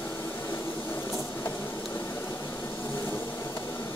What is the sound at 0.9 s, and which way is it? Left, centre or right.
Printer, centre.